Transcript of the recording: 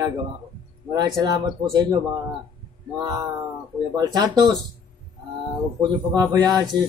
Ginagawa ko. Maraming salamat po sa inyo mga Kuya Val Santos. Huwag po niyo pababayaan si